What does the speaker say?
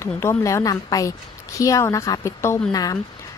ถุงต้มแล้วนำไปเคี่ยวนะคะ ไปต้มน้ำ